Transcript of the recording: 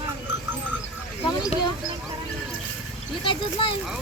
का म्हणे विकायचंच नाही.